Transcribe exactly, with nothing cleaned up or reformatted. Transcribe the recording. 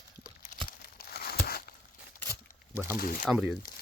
બસ, આમ રહ્યો, આમ રહ્યો.